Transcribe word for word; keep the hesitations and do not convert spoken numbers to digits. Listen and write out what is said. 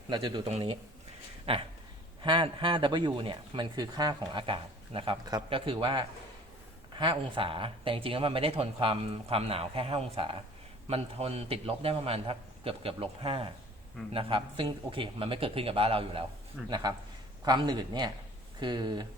เราจะดูตรงนี้ อ่ะ ห้า ห้า ดับเบิลยู เนี่ยมันคือค่าของอากาศนะครับ ครับ ก็คือว่า ห้า องศา แต่จริงๆแล้วมันไม่ได้ทนความความหนาวแค่ ห้า องศา มันทนติดลบได้ประมาณทักเกือบเกือบลบห้านะครับ ซึ่งโอเค มันไม่เกิดขึ้นกับบ้านเราอยู่แล้วนะครับ ความหนืดเนี่ยคือ